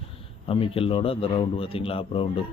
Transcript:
அம்மிக்கல்லோட அந்த ரவுண்டு பார்த்தீங்களா, app round.